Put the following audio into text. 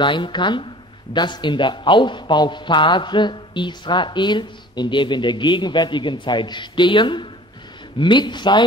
Sein kann, dass in der Aufbauphase Israels, in der wir in der gegenwärtigen Zeit stehen, mit seinem